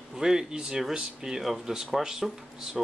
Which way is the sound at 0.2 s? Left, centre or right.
Centre.